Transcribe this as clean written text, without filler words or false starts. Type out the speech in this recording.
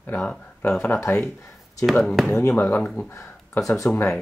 Đó, rờ phát là thấy. Chứ còn nếu như mà con Samsung này.